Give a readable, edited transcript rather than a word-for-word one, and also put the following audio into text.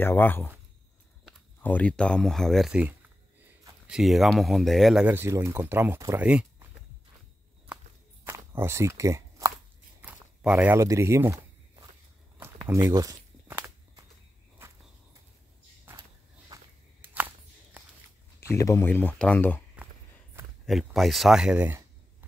Abajo. Ahorita vamos a ver si llegamos donde él, a ver si lo encontramos por ahí. Así que para allá los dirigimos, amigos. Aquí les vamos a ir mostrando el paisaje de